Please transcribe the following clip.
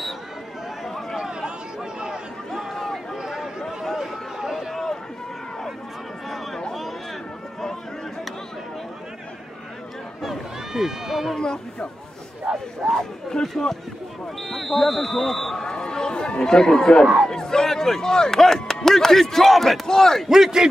The kick is good. Exactly. Hey, we keep chopping. We keep.